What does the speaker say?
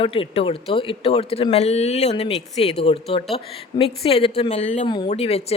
ഇട്ട് കൊടുത്തു. ഇട്ട് കൊടുത്തിട്ട് മെല്ലെ ഒന്ന് മിക്സ് ചെയ്ത് കൊടുത്തു കേട്ടോ. മിക്സ് ചെയ്തിട്ട് മെല്ലെ മൂടി വെച്ച്.